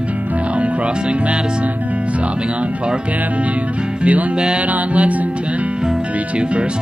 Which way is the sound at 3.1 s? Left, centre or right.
Right.